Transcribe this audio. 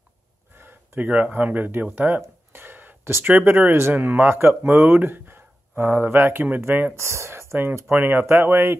Figure out how I'm going to deal with that. Distributor is in mock-up mode. The vacuum advance thing's pointing out that way.